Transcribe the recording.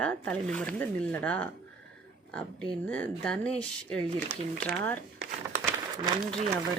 தலை நிமிர்ந்து நில்லடா அப்படின்னு தனேஷ் எழுதியிருக்கின்றார். நன்றி அவர்.